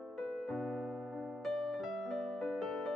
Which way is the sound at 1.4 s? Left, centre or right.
Centre.